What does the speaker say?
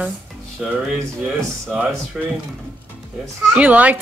Cherries, yes. Ice cream, yes. You like